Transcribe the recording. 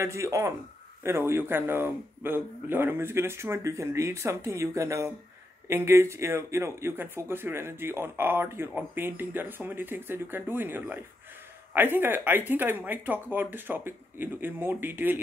Energy on. You can learn a musical instrument, you can read something, you can engage, you can focus your energy on art, on painting. There are so many things that you can do in your life. I think I might talk about this topic in more detail.